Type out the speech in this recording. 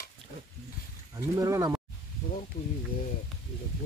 அந்த மாதிரிலாம் நம்ம இப்போதான் புரியுது. இந்த.